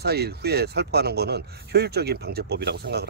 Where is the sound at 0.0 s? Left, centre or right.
Right.